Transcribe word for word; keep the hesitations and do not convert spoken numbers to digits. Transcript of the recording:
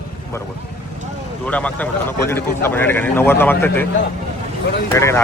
बरोबर. जोडा मागता मित्रांनो. क्वालिटी खूप आपण या ठिकाणी नव्वदला मागताय ते या ठिकाणी.